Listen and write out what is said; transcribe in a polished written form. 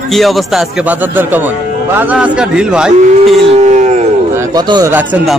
কি অবস্থা আজকে, বাজার দর কেমন? বাজার আজকে ঢিল ভাই। ঢিল। কত রাখছেন দাম?